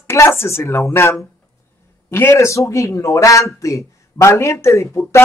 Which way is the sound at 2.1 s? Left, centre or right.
Left.